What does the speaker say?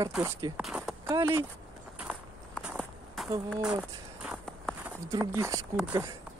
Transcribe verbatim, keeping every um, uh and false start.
Картошки калий. Вот. В других шкурках.